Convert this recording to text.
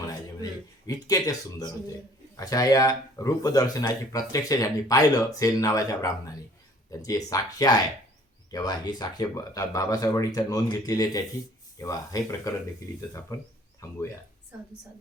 म्हणायचे, म्हणजे इतके ते सुंदर होते. अशा या रूपदर्शनाची प्रत्यक्ष ज्यांनी पाहिलं सेन नावाच्या ब्राह्मणाने, त्यांची साक्ष आहे. तेव्हा ही साक्ष आता बाबासाहेबांनी इथं नोंद घेतलेली आहे त्याची. तेव्हा हे प्रकरण देखील इथंच आपण थांबूया. साधू साधू.